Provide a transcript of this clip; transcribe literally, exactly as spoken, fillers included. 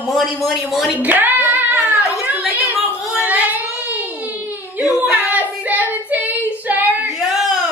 Money, money, money. Girl, money, money. I was collecting my ones at school. You, you wore a seventeen shirt. Yeah.